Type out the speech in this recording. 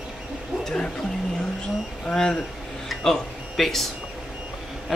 Did I put any others on? Oh, bass.